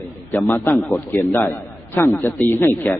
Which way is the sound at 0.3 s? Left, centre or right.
Left.